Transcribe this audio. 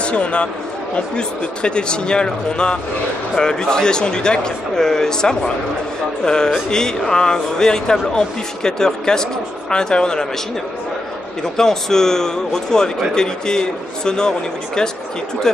Ici, on a, en plus de traiter le signal, on a l'utilisation du DAC Sabre et un véritable amplificateur casque à l'intérieur de la machine. Et donc là, on se retrouve avec une qualité sonore au niveau du casque qui est tout à